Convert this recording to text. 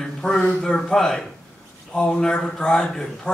Improve their pay. Paul never tried to improve.